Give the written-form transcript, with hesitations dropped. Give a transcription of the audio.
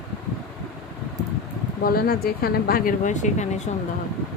বলে না, যেখানে বাঘের ভয় সেখানে সন্ধ্যা হয়।